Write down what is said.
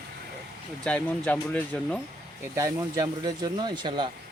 Diamond জামরুলের জন্য, এই diamond জামরুলের জন্য ইনশাল্লাহ।